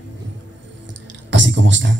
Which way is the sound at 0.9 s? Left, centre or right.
Right.